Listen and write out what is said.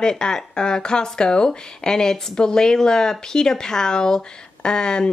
It at Costco, and it's Balela Pita Pal.